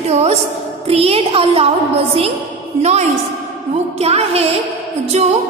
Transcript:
Create a loud buzzing noise. वो क्या है जो